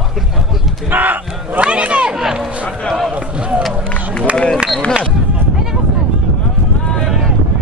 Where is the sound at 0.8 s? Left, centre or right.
Right.